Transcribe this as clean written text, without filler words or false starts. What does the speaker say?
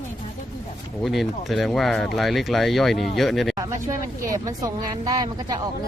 โอ้ยนี่แสดงว่ารายเล็กรายย่อยนี่เยอะเนี่ย มาช่วยมันเก็บมันส่งงานได้มันก็จะออกเงิน